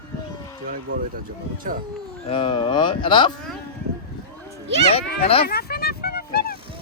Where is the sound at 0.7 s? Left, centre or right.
Right.